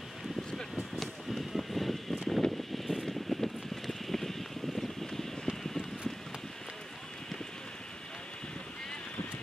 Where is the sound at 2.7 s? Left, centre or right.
Centre.